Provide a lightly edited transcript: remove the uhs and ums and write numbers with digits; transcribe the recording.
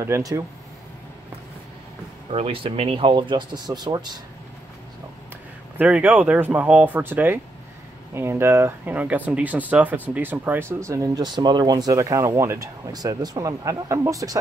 It into, or at least a mini Hall of Justice of sorts. So there you go. There's my haul for today. And, you know, got some decent stuff at some decent prices, and then just some other ones that I kind of wanted. Like I said, this one I'm most excited.